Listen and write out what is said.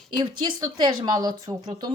І в тісто теж мало цукру, тому